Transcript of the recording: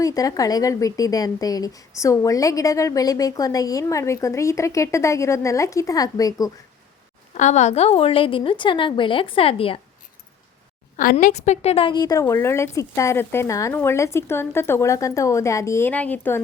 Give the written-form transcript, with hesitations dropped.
ಈ ಥರ ಕಳೆಗಳು ಬಿಟ್ಟಿದೆ ಅಂತ ಹೇಳಿ. ಸೊ ಒಳ್ಳೆ ಗಿಡಗಳು ಬೆಳಿಬೇಕು ಅಂದಾಗ ಏನು ಮಾಡಬೇಕು ಅಂದರೆ ಈ ಥರ ಕೆಟ್ಟದಾಗಿರೋದನ್ನೆಲ್ಲ ಕಿತ್ತು ಹಾಕಬೇಕು. ಆವಾಗ ಒಳ್ಳೇದಿನ್ನೂ ಚೆನ್ನಾಗಿ ಬೆಳೆಯೋಕ್ಕೆ ಸಾಧ್ಯ. ಅನ್ಎಕ್ಸ್ಪೆಕ್ಟೆಡ್ ಆಗಿ ಈ ಥರ ಒಳ್ಳೊಳ್ಳೇದು ಸಿಗ್ತಾ ಇರುತ್ತೆ. ನಾನು ಒಳ್ಳೇದು ಸಿಕ್ತು ಅಂತ ತೊಗೊಳಕ್ಕಂತ ಹೋದೆ, ಅದು ಏನಾಗಿತ್ತು.